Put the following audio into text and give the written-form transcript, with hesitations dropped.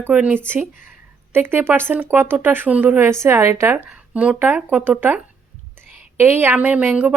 করে নিচ্ছি। দেখতেই পারছেন কতটা সুন্দর হয়েছে আর এটার মোটা কতটা। এই আমের ম্যাঙ্গো।